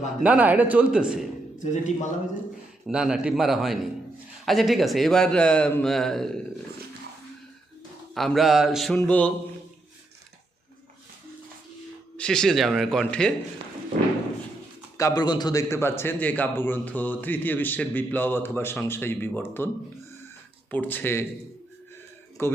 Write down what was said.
না না, এটা চলতেছে। না না, টিপ মারা হয়নি। আচ্ছা ঠিক আছে, এবার আমরা শুনব শিশির জামানের কণ্ঠে। কাব্যগ্রন্থ দেখতে পাচ্ছেন যে কাব্যগ্রন্থ তৃতীয় বিশ্বের বিপ্লব অথবা সংশয়ী বিবর্তন, পড়ছে। কবি।